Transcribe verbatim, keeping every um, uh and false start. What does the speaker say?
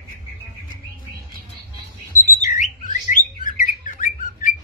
(no speech)